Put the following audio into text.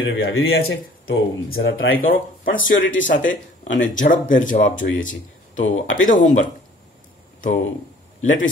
રવિ આવી રહ્યા છે, તો જરા ટ્રાય કરો, પણ શ્યોરિટી સાથે અને ઝડપભેર જવાબ જોઈએ છે. તો આપી દો હોમવર્ક. તો લેટ.